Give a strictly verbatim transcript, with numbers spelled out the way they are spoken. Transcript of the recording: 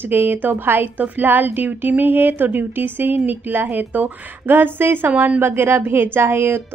गई है। तो भाई तो फिलहाल ड्यूटी में है, तो ड्यूटी से ही निकला है, तो घर से ही सामान वगैरह भेजा है।